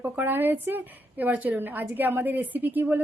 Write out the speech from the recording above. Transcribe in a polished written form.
করা হয়েছে। এবার চলুন আজকে আমাদের রেসিপি কি বলে।